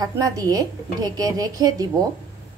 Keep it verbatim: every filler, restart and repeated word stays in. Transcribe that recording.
ঢাকনা দিয়ে ঢেকে রেখে দিব।